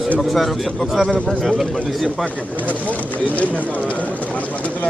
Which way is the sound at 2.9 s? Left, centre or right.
Left.